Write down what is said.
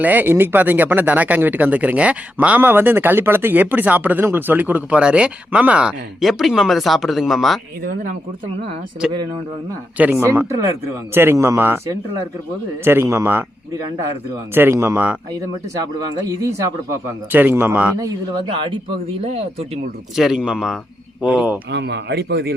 இன்னைக்கு பார்த்தீங்க அப்படின்னா தனாக்காங்க வீட்டுக்கு வந்துக்கிறேங்க. மாமா வந்து இந்த கள்ளிப்பழத்தை எப்படி சாப்பிடுறதுன்னு உங்களுக்கு சொல்லி கொடுக்க போறாரு. மாமா, எப்படிங்க மாமா இதை சாப்பிடுறதுங்க மாமா? இது வந்து நம்ம கொடுத்தோம்னா சில பேர் என்ன பண்ணுவாங்கன்னா, சரிங்க மாமா. சென்ட்ரலா எடுத்துருவாங்க. சரிங்க மாமா. சென்ட்ரலா இருக்கிற போது சரிங்க மாமா. இப்படி ரெண்டா அறுத்துருவாங்க. சரிங்க மாமா. இதை மட்டும் சாப்பிடுவாங்க, இதையும் சாப்பிட பார்ப்பாங்க. சரிங்க மாமா. அப்படின்னா இதுல வந்து அடிப்பகுதியில தொட்டி முள் இருக்கும். சரிங்க மாமா. ஓ. ஆமா, அடிப்பகுதியில்.